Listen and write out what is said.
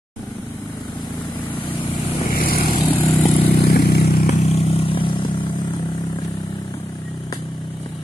(no speech)